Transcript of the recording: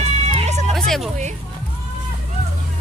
Wis ya, Bu.